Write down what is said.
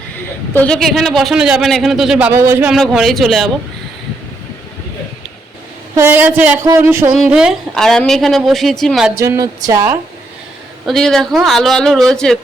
তোজোকে এখানে বসানো যাবে না, এখানে তোজোর বাবা বসবে, আমরা ঘরেই চলে যাবো। হয়ে গেছে এখন সন্ধে, আর আমি এখানে বসিয়েছি মার জন্য চা। ওদিকে দেখো আলো আলো রয়েছে।